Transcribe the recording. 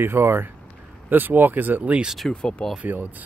Far. This walk is at least 2 football fields.